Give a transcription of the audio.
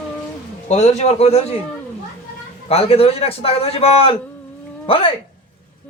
কবে ধরেছি বল, কবে ধরেছি? কালকে ধরেছি না 100 টাকা ধরেছি বল, বলে।